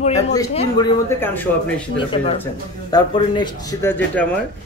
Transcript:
At least 3 ভরির মধ্যে কান সহ আপনি এই সীতাটা পেয়ে যাচ্ছেন। তারপরে নেক্সট সীতা যেটা আমার।